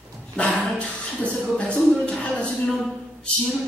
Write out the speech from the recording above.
나라를 잘 다스리고 백성들을 잘 다스리는 지혜를.